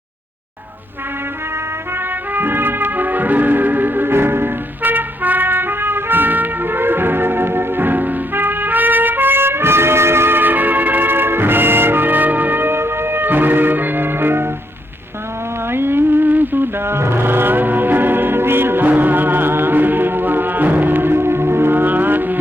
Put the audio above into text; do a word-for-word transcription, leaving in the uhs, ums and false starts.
สาย สุดา วิลา วา